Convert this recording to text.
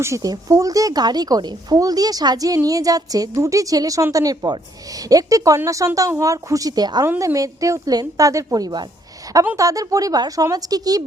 খুশিতে ফুল দিয়ে গাড়ি করে ফুল দিয়ে সাজিয়ে নিয়ে যাচ্ছে দুটি ছেলে সন্তানের পর একটি কন্যা সন্তান হওয়ার খুশিতে আনন্দে মেতে উঠলেন তাদের পরিবার এবং তাদের পরিবার সমাজকে কি।